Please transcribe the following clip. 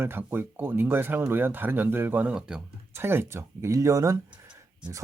담고 있고 님과의 사랑을 노래한 다른 연들과는 어때요? 차이가 있죠. 그러니까 1년은.